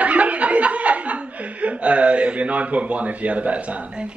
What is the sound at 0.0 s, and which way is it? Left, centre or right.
Chuckle, right.